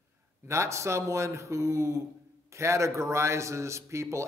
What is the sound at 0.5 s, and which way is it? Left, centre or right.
A man's voice, right.